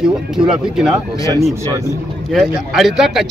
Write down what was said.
Kiurafiki na usanii. Alitaka.